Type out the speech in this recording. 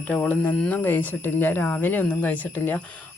ഓളൊന്നും കഴിച്ചിട്ടില്ല, രാവിലെ ഒന്നും കഴിച്ചിട്ടില്ല.